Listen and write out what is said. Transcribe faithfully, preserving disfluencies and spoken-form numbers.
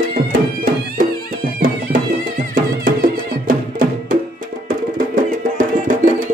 (no speech)